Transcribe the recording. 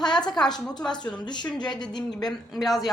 Hayata karşı motivasyonum düşünce dediğim gibi biraz